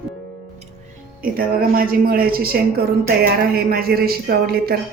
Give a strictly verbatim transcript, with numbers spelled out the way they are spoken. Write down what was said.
इथं बघा, माझी मुळ्याची शेंग करून तयार आहे. माझी रेसिपी आवडली तर.